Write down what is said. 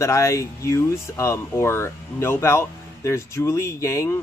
That I use or know about. There's Julie Yang.